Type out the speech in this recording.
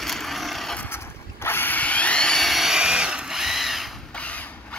(no speech)